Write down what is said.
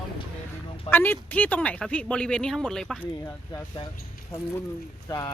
เทดินลงไป อันนี้ที่ตรงไหนคะพี่บริเวณนี้ทั้งหมดเลยปะ นี่ฮะจะทางนู้นจะ